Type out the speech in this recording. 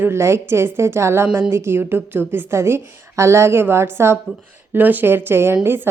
Like చేస్తే చాలామందికి YouTube చూపిస్తుంది. అలాగే వాట్సాప్లో షేర్ చేయండి.